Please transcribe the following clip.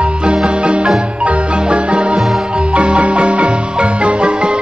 (no speech)